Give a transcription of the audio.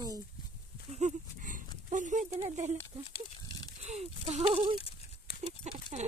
Ay. Ano may dala-dala ka? Kahoy.